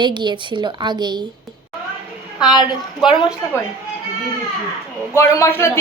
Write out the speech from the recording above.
গিয়েছিল আগেই। আর গরম মশলা কই? গরম মশলা।